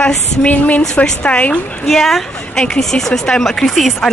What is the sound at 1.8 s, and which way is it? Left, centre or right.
A woman's voice, centre.